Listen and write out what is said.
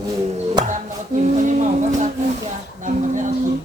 ดำเรากินเขาไม่เมาก็ซักเสียดำมันไม่เอากิน